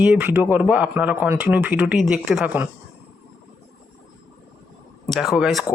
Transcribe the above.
Video করব, আপনারা continue ভিডিওটি দেখতে থাকুন। দেখো গাইস।